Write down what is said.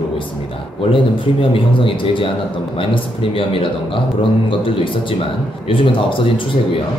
오고 있습니다. 원래는 프리미엄이 형성이 되지 않았던 마이너스 프리미엄이라던가 그런 것들도 있었지만 요즘은 다 없어진 추세고요.